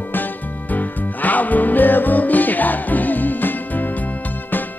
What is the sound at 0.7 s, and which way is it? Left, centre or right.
Music, left.